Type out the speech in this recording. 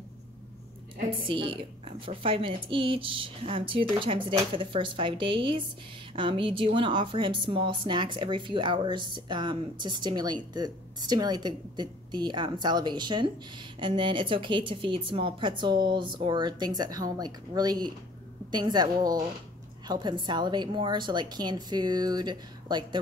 Let's see, for 5 minutes each, 2 to 3 times a day for the first 5 days. You do want to offer him small snacks every few hours to stimulate the salivation. And then it's okay to feed small pretzels or things at home, like really things that will help him salivate more. So like canned food, like the